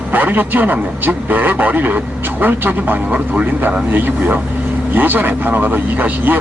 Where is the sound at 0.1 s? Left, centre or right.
Right.